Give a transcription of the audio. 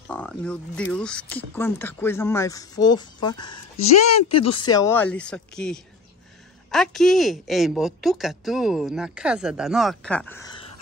Ai, meu Deus, que quanta coisa mais fofa. Gente do céu, olha isso aqui. Aqui em Botucatu, na casa da Noca.